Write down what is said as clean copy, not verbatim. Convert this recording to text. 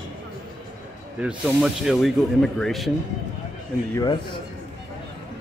There's so much illegal immigration in the US.